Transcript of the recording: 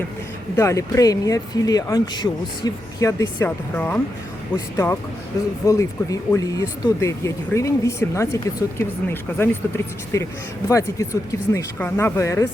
Далі премія філе анчоусів 50 грам. Ось так, в оливковій олії 109 гривень, 18% знижка. Замість 134, 20% знижка на верес.